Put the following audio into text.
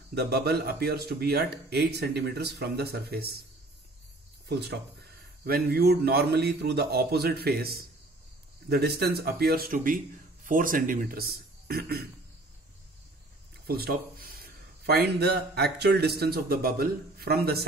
The bubble appears to be at 8 centimeters from the surface. Full stop. When viewed normally through the opposite face, the distance appears to be 4 centimeters. Full stop. Find the actual distance of the bubble from the